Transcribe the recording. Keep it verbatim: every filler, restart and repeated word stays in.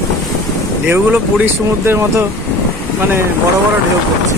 ঢেউগুলো পুরীর সমুদ্রের মতো, মানে বড় বড় ঢেউ পড়ছে।